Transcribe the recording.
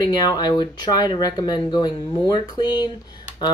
Out, I would try to recommend going more clean.